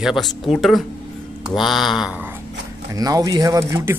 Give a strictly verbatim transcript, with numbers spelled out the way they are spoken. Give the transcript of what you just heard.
Have a scooter. Wow. And now we have a beautiful.